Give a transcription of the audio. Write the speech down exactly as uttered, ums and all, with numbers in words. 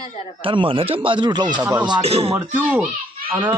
તાર મને ચમ બાજરી રોટલા ઓછા ભાવે છે? અને વાતનું મરચું અને.